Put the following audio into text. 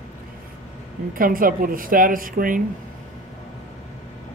It comes up with a status screen.